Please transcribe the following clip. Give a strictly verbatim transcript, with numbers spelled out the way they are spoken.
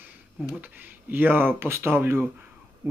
От. Я поставлю.